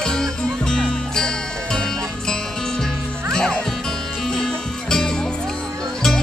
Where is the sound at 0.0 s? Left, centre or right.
Centre.